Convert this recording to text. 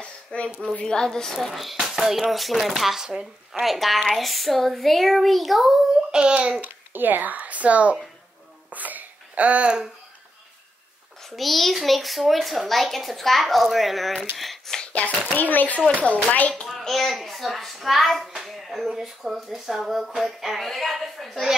Let me move you guys this way so you don't see my password. Alright guys, so there we go. And yeah, so please make sure to like and subscribe over and on. Yeah, so please make sure to like and subscribe. Let me just close this up real quick. Alright. So yeah.